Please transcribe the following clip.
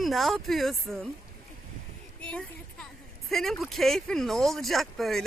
Ne yapıyorsun? Senin bu keyfin ne olacak böyle?